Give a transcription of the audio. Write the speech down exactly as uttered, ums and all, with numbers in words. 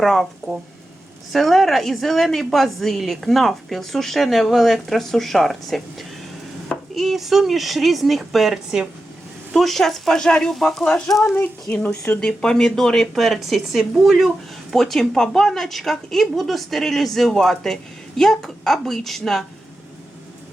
Травку. Селера і зелений базилік навпіл, сушене в електросушарці. І суміш різних перців. Тут зараз пожарю баклажани, кину сюди помідори, перці, цибулю, потім по баночках і буду стерилізувати. Як обично.